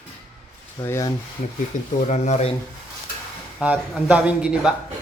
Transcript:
So ayan, nagpipintura na rin. At ang daming giniba.